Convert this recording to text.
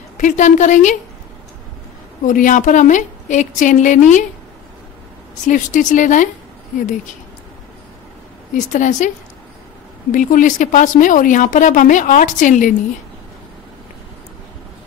फिर टर्न करेंगे और यहाँ पर हमें एक चेन लेनी है, स्लिप स्टिच लेना है। ये देखिए इस तरह से बिल्कुल इसके पास में। और यहाँ पर अब हमें 8 चेन लेनी है।